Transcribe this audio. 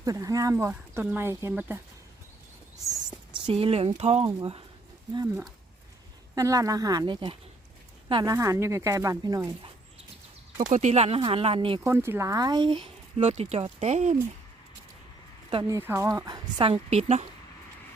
คืองามบ่ต้นไม้เห็นบ่จ้ะ สีเหลืองทองบ่ งามเนาะ นั่นร้านอาหารเลยจ้ะ ร้านอาหารอยู่ใกล้ๆบ้านพี่หน่อย ปกติร้านอาหารร้านนี้คนจิหลายรถจิจอดเต็มเลย ตอนนี้เขาสั่งปิดเนาะ